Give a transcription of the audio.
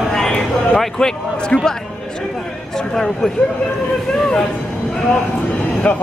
All right, quick, scoot by. Scoot by, scoot by real quick.